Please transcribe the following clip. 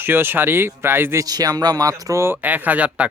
Sari price দিচ্ছি আমরা মাত্র 1000 টাকা।